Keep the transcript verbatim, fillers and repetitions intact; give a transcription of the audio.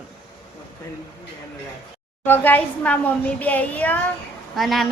તો ગાઈસ, મારા મમ્મી બી આવી અને.